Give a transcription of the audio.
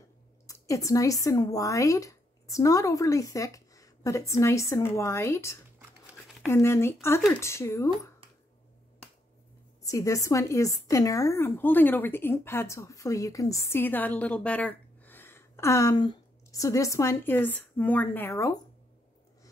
It's nice and wide. It's not overly thick, but it's nice and wide. And then the other two, see, this one is thinner. I'm holding it over the ink pad, so hopefully you can see that a little better. So this one is more narrow.